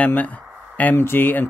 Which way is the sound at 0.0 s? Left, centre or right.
Left.